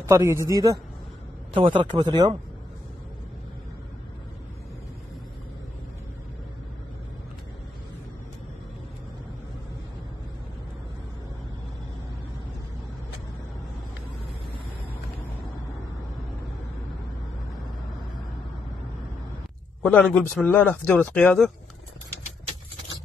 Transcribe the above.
بطارية جديدة توها تركبت اليوم. والآن نقول بسم الله، ناخذ جولة قيادة.